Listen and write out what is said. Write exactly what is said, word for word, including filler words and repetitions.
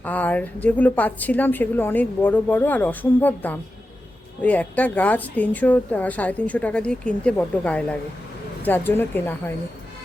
আর যেগুলো পাচ্ছিলাম সেগুলো অনেক বড় বড় আর অসম্ভব দাম। ওই একটা গাছ তিনশো সাড়ে তিনশো টাকা দিয়ে কিনতে বড্ড গায়ে লাগে, যার জন্য কেনা হয়নি।